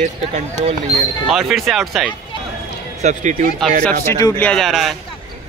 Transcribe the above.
पे कंट्रोल नहीं है। और फिर से आउटसाइड। सब्स्टिट्यूट। अब सब्स्टिट्यूट लिया जा रहा है।